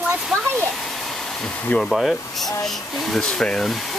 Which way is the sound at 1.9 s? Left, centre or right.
Centre.